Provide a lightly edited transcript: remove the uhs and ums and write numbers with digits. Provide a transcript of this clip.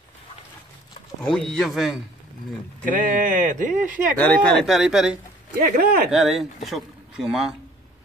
Olha, velho. Credo. Ixi, é grande. Pera aí, pera aí, pera aí, pera aí. E é grande. Pera aí, deixa eu filmar.